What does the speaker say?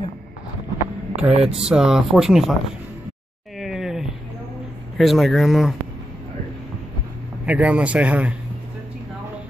Okay, it's 4:25. Hey, here's my grandma. Hey, grandma, say hi.